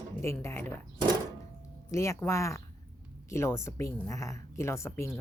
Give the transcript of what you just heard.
เด้งได้ด้วย เรียกว่า กิโลสปริงนะคะ กิโลสปริง